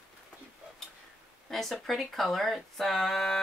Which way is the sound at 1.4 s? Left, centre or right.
Centre.